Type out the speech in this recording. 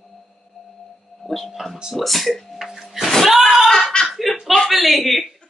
I should find myself. No! Properly.